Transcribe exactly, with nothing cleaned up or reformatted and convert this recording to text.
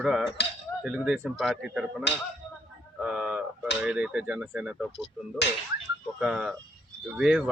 కూడా తెలుగుదేశం పార్టీ తరఫున ఏదైతే జనసేనతో పొత్తుందో ఒక వేవ్.